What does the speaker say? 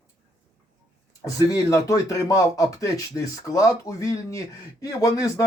З Вільна, той тримав аптечний склад у Вільні, і вони,